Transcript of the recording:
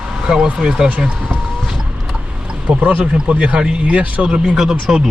Hałasuje strasznie. Poproszę, byśmy podjechali jeszcze odrobinkę do przodu.